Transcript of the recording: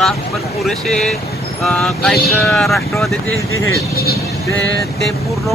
पण पुरेसे काही राष्ट्रवादीचे जे आहेत ते पूर्ण.